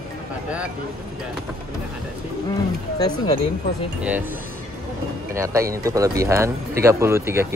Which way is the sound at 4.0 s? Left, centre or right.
Centre.